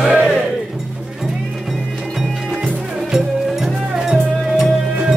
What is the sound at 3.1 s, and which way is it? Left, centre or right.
Music, centre.